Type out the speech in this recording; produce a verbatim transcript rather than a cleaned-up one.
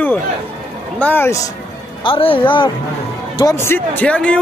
Nice. अरे यार, don't sit, thank you.